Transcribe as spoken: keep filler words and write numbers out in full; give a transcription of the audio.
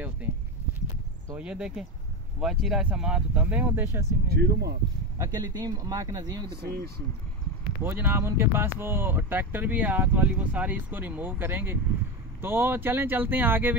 होते हैं। तो ये देखें, vai tirar essa mato também ou deixa assim mesmo? Tira o mato. Aquele tem maquinazinha? Sim, sim. वो जनाब उनके पास वो ट्रैक्टर भी है हाथ वाली, वो सारी इसको रिमूव करेंगे। तो चलें, चलते हैं आगे।